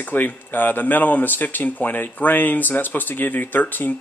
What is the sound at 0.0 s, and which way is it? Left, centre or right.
Speech, left.